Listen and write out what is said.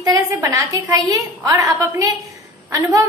तरह से बना के खाइए और आप अपने अनुभव।